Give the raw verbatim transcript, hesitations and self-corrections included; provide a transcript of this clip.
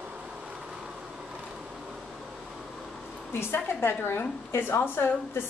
The second bedroom is also the